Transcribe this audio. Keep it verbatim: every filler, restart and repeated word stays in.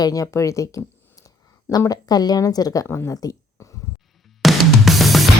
കഴിഞ്ഞപ്പോഴത്തേക്കും നമ്മുടെ കല്യാണ ചെറുക്കൻ വന്നെത്തി.